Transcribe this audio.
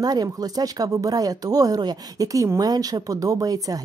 Сценарієм холостячка вибирає того героя, який менше подобається.